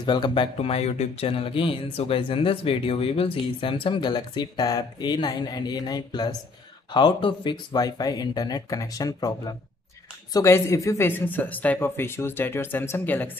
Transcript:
Welcome back to my YouTube channel again. So guys, in this video we will see Samsung Galaxy Tab A9 and A9 Plus, how to fix Wi-Fi internet connection problem. So guys, if you're facing such type of issues that your Samsung Galaxy